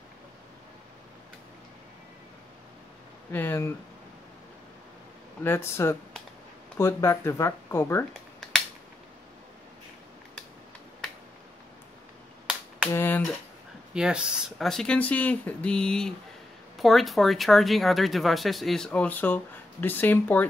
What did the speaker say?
And let's put back the back cover. And yes, as you can see, the port for charging other devices is also the same port.